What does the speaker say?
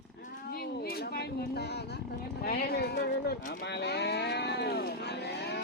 วิ่งวิ่งไปเหมือน มาแล้ว มาแล้ว